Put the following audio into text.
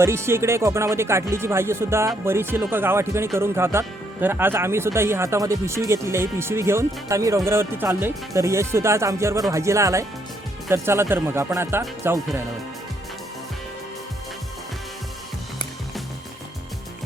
बरीचशी इकडे कोकणामध्ये काटलीची भाजी सुद्धा बरीचशी लोक गावा ठिकाणी करून खातात. तर आज आम्ही सुद्धा ही हातामध्ये पिशवी घेतलेली आहे. ही पिशवी घेऊन आम्ही डोंगरावरती चाललोय. तर यश सुद्धा आज आमच्याबरोबर भाजीला आलाय. तर चला तर मग आपण आता जाऊ फिरायला.